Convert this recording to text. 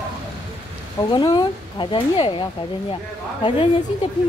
이거는 가자니아예요. 가자니아. 가자니아 진짜.